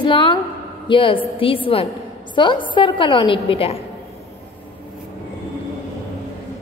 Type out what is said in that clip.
Long? Yes, this one. So circle on it, beta.